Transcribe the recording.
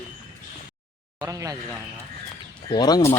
குரங்குலாம் வச்சுருக்காங்களா? குரங்கு நம்ம.